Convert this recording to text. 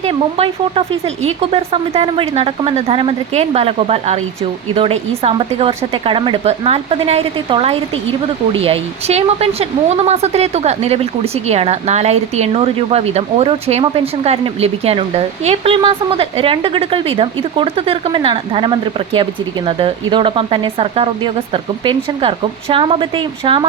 Mumbai fort ഓഫീസിൽ E Kuber സംവിധാനം വഴി നടക്കുമെന്ന് ധനമന്ത്രി KN Balagopal അറിയിച്ചു. ഇതോടെ ഈ സാമ്പത്തിക വർഷത്തെ കടമെടുപ്പ് 40,920 കോടിയായി. ക്ഷേമ പെൻഷൻ 3 മാസത്തിലെ തുക നിലവിൽ കുടിശ്ശികയാണ്. 4,800 രൂപ വീതം ഓരോ ക്ഷേമ പെൻഷൻകാരനും ലഭിക്കാനുണ്ട്. ഏപ്രിൽ മാസം മുതൽ 2 ഗഡുക്കൾ വീതം ഇത് കൊടുത്തു തീർക്കുമെന്നാണ് ധനമന്ത്രി പ്രഖ്യാപിച്ചിരിക്കുന്നത്. ഇതോടൊപ്പം തന്നെ സർക്കാർ ഉദ്യോഗസ്ഥർക്കും പെൻഷൻകാർക്കും ക്ഷാമബത്തയും ക്ഷാമ